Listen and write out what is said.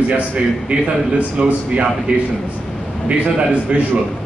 Yesterday, data that lives close to the applications, data that is visual.